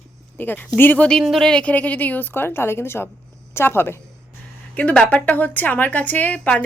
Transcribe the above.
ঠিক আছে, দীর্ঘদিন ধরে রেখে রেখে যদি ইউজ করেন তাহলে কিন্তু সব চাপ হবে। কিন্তু ব্যাপারটা হচ্ছে আমার কাছে।